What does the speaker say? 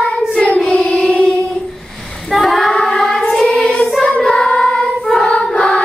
To me. That is the blood from my